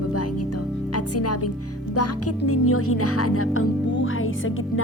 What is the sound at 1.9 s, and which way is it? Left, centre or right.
Speech, left.